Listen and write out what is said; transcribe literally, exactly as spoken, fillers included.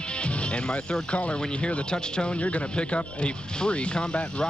And my third caller, when you hear the touch tone, you're gonna pick up a free Combat Rock.